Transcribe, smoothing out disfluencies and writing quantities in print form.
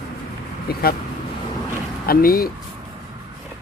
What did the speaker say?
นี่ครับ อันนี้